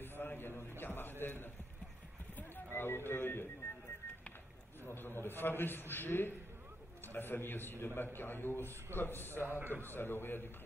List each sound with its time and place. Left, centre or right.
0.2 s a sound: left
1.2 s run: left
2.3 s a sound: left
3.1 s music: left
4.8 s a man's voice: left
9.3 s a man's voice: right
9.8 s a man's voice: left